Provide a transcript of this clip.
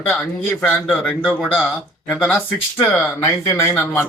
అంటే అంగి ప్యాంట్ రెండు కూడా ఎంతనా 699 అన్నమాట.